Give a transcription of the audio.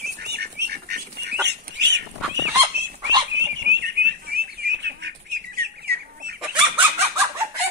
(no speech)